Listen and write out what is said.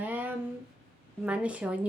Але в мене сьогодні.